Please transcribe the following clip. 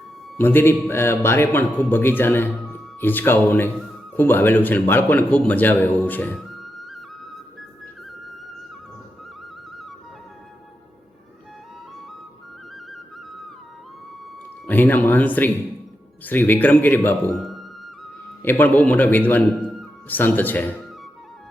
મંદિરની બારે પણ ખૂબ બગીચાને હિંચકાઓને ખૂબ આવેલું છે અને બાળકોને ખૂબ મજા આવે એવું છે. અહીંના મહંત શ્રી શ્રી વિક્રમગીરી બાપુ એ પણ બહુ મોટા વિદ્વાન સંત છે.